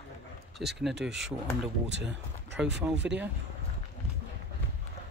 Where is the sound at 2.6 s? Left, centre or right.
Centre.